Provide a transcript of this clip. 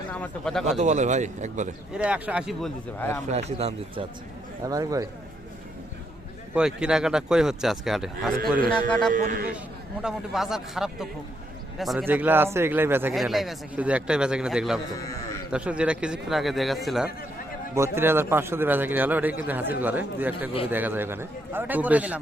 আমার তো কথা। কত বলে ভাই একবারে? এরা 180 বলতেছে ভাই। 180 দাম দিচ্ছে। আচ্ছা হ্যাঁ মানিক ভাই, কই কেনাকাটা কই হচ্ছে আজকে হাটে? হাটের পরিবেশ? কেনাকাটা পরিবেশ মোটামুটি বাজার খারাপ তো খুব। মানে যেগুলা আছে এগুলাই বেচা কিনা নাই, শুধু একটাই বেচা কিনা দেখলাম তো। দর্শক, যেটা কিছুক্ষণ আগে দেখাচ্ছিলাম 32,500 দিয়ে বেচা কিনা হলো, ওটাই কিন্তু হাসিল করে। দুই একটা গরু দেখা যায় ওখানে। খুব বেশ।